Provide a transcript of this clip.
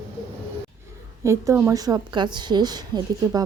এই তো আমার সব কাজ শেষ। এদিকে বাবা।